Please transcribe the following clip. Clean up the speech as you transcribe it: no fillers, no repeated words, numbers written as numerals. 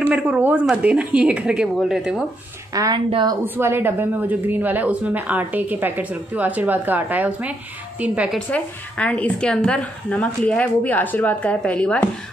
मेरे को रोज़ मत देना ये करके बोल रहे थे वो। एंड उस वाले डब्बे में, वो जो ग्रीन वाला है, उसमें मैं आटे के पैकेट्स रखती हूँ। आशीर्वाद का आटा है, उसमें 3 पैकेट्स है। एंड इसके अंदर नमक लिया है, वो भी आशीर्वाद का है पहली बार।